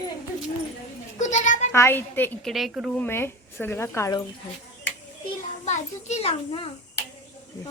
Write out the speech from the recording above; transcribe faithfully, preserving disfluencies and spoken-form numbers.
हा, इथे इकडे एक रूम आहे, सगळा काळोख आहे. ती लाव, बाजूची लाव ना.